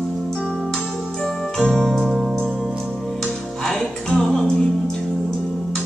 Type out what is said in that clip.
I come to.